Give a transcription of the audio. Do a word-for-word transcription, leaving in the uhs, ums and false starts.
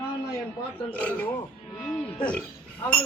நான் என் பாட்டன் சொல்லணும். அவன்.